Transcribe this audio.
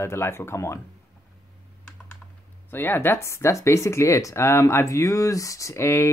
The light will come on. So yeah, that's basically it. I've used a